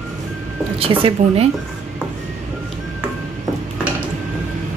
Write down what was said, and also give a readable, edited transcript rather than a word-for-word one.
अच्छे से भूनें।